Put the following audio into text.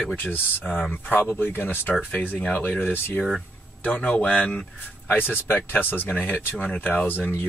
Which is probably going to start phasing out later this year. Don't know when. I suspect Tesla's going to hit 200,000.